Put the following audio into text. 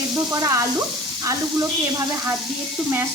সেদ্ধ করা আলুগুলোকে এভাবে হাত দিয়ে একটু ম্যাশ।